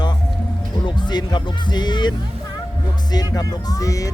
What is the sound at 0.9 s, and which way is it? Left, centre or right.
Speech, left.